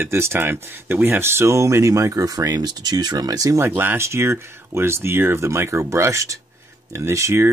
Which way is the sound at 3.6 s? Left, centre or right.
Right.